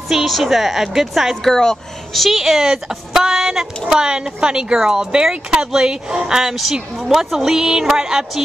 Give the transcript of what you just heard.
See, she's a good-sized girl. She is a fun, fun, funny girl. Very cuddly. She wants to lean right up to